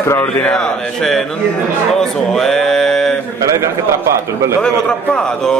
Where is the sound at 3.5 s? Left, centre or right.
Right.